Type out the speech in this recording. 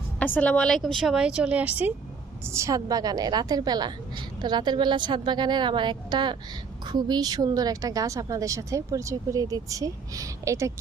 আসসালামু আলাইকুম সবাই, চলে আসছি ছাদ বাগানে রাতের বেলা। তো রাতের বেলা ছাদ বাগানের আমার একটা খুবই সুন্দর একটা গাছ আপনাদের সাথে পরিচয় করিয়ে দিচ্ছি। এটা।